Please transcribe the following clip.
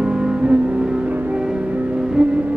(no speech)